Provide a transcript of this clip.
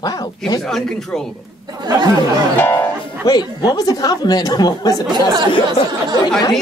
Wow. He was uncontrollable. Wait, what was a compliment? What was a passive? I